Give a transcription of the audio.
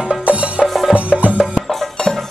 (no speech)